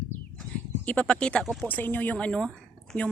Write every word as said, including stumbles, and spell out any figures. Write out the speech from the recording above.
Ipapakita ko po sa inyo yung ano, yung